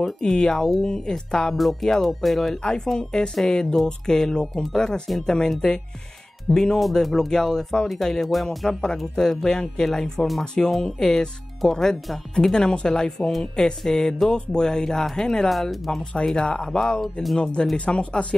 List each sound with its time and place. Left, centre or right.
0.0 s speech: centre
1.5 s speech: centre
8.5 s speech: centre
16.0 s speech: left
17.0 s speech: centre
17.4 s speech: left